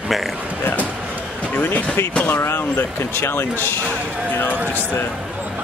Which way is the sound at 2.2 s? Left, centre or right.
Left.